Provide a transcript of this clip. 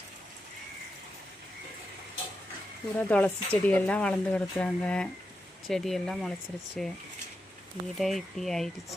பூரா துளசி செடியெல்லாம் வளர்ந்து கிடக்குறாங்க. செடியெல்லாம் முளைச்சிருச்சு. வீடே இப்படி ஆயிடுச்சு.